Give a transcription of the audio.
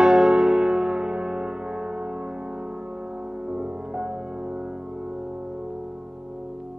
(no speech)